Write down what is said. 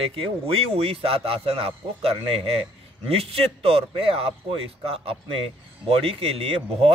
के वही वही 7 आसन आपको करने हैं। निश्चित तौर पे आपको इसका अपने बॉडी के लिए बहुत।